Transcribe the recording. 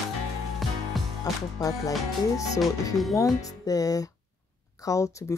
upper part like this. So if you want the caul to be